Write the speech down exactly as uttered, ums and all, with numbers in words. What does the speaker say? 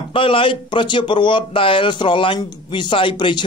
ដោយឡែកប្រជាពលរដ្ឋដែលស្រឡាញ់វិស័យព្រៃឈើ។